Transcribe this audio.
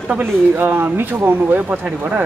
तपाईँले मिठो गाउनुभयो पछाडिबाट।